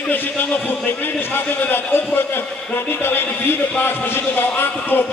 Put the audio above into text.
Zit dan nog goed. Meklinders gaat inderdaad oprukken naar niet alleen de vierde plaats, maar zit ook al aan te kloppen.